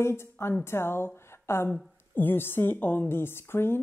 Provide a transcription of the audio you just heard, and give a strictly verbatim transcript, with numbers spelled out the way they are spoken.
Wait until um, you see on the screen.